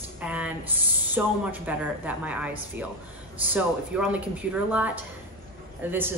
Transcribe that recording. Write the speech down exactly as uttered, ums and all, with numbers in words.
And so much better that my eyes feel. So if you're on the computer a lot, this is